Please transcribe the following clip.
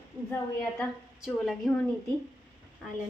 जाऊया आता, चिवला घेऊन येते आल्या.